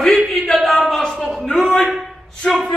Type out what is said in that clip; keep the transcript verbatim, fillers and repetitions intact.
Weet u dat daar was nog nooit soveel